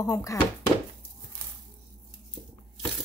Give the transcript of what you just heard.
Home ค่ะ